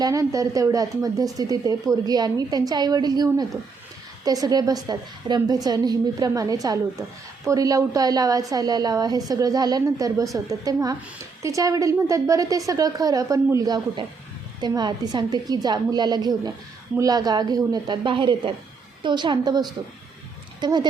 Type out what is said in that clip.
त्यानंतर तेवढ्यात मध्यस्थी तिथे पोरगी आणि त्यांचे आईवडील घेऊन येतो. ते सगळे बसतात. रंभेचं नेहमीप्रमाणे चालू होतं. पोरीला उठायला लावा, चालायला लावा, हे सगळं झाल्यानंतर बसवतात. तेव्हा तिचे आईवडील म्हणतात, बरं ते सगळं खरं, पण मुलगा कुठे आहे? तेव्हा ती सांगते की जा मुलाला घेऊन या. मुलगा घेऊन येतात, बाहेर येतात, तो शांत बसतो. तेव्हा ते